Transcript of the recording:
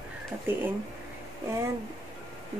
Hatiin. And,